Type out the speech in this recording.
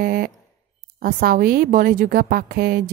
sawi, boleh juga pakai.